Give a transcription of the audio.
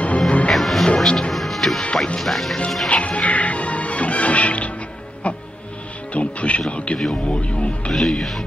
And forced to fight back. Don't push it. Don't push it, I'll give you a war you won't believe.